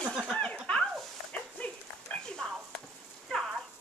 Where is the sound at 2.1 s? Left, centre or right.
Left.